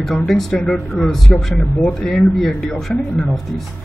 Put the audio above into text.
Accounting standard, C option है both A and B and D option है none of these.